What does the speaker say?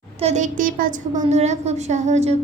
তো দেখতেই পাচ্ছ বন্ধুরা, খুব সহজ।